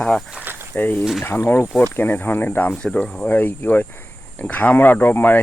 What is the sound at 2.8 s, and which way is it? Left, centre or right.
Speech, centre.